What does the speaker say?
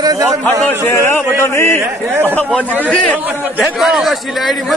बहुत ठाडो शेर है, बड़ो नहीं। बहुत जीतू जी, देखो।